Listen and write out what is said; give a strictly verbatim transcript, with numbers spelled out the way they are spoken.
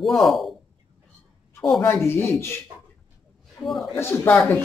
Whoa, twelve ninety each. This is back in.